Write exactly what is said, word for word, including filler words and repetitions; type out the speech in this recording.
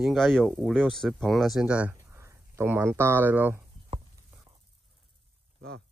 应该有五六十盆了，现在都蛮大的喽。啊。